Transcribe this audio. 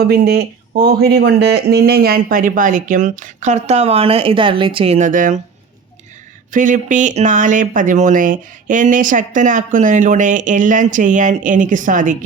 യാക്കോബിന്റെ ഓഹരി കൊണ്ട് നിന്നെ ഞാൻ പരിപാലിക്കും. കർത്താവാണ് ഇത് അരുളിച്ചെയ്യുന്നത്. ഫിലിപ്പി 4:13. എന്നെ ശക്തനാക്കുന്നതിലൂടെ എല്ലാം ചെയ്യാൻ എനിക്ക് സാധിക്കും.